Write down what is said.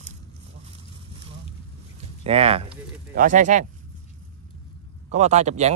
Nè. Rồi sang sang. Có bao tay chụp dạng.